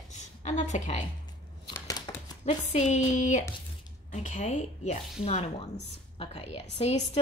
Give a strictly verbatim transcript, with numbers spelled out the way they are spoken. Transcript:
And that's okay. Let's see. Okay, yeah, Nine of Wands. Okay, yeah. So you're still